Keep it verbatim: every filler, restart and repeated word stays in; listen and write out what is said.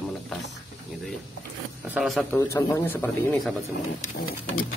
Menetas gitu ya. Nah, salah satu contohnya seperti ini sahabat semuanya.